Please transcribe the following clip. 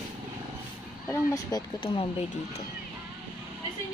Parang mas bet ko tumambay dito.